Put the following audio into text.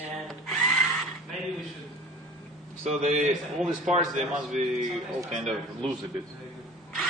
And maybe we should. So they all these parts, they must be all kind of loose a bit.